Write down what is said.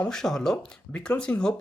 সমস্যা হলো বিক্রম সিংহ।